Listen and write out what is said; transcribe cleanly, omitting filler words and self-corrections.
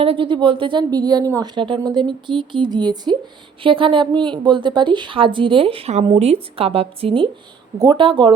আপনারা যদি বলতে চান বিরিয়ানি মশলাটার মধ্যে আমি কী কী দিয়েছি, সেখানে আমি বলতে পারি সাজিরে, সামরিচ, কাবাব চিনি, গোটা গরম।